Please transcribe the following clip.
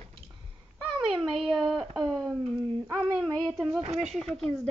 À 1h30 temos outra vez FIFA 15.